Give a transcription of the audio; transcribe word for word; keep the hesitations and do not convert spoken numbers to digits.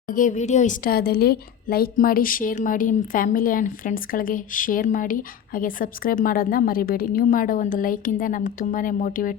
ಹಾಗೆ ವಿಡಿಯೋ ಇಷ್ಟ ಆದಲ್ಲಿ ಲೈಕ್ ಮಾಡಿ, ಶೇರ್ ಮಾಡಿ, ನಿಮ್ಮ ಫ್ಯಾಮಿಲಿ ಆ್ಯಂಡ್ ಫ್ರೆಂಡ್ಸ್ಗಳಿಗೆ ಶೇರ್ ಮಾಡಿ. ಹಾಗೆ ಸಬ್ಸ್ಕ್ರೈಬ್ ಮಾಡೋದನ್ನ ಮರಿಬೇಡಿ. ನೀವು ಮಾಡೋ ಒಂದು ಲೈಕಿಂದ ನಮ್ಗೆ ತುಂಬಾ ಮೋಟಿವೇಟ್.